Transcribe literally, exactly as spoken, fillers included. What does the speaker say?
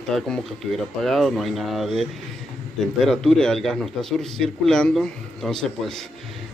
Está como que estuviera apagado, no hay nada de temperatura, el gas no está circulando. Entonces pues.